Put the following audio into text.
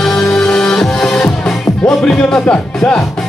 Вот примерно так, да.